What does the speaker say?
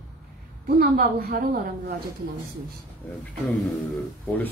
Bununla bağlı haralara müraciət eləmisiniz? Bütün polis.